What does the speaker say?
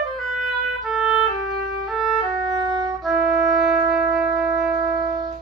(no speech)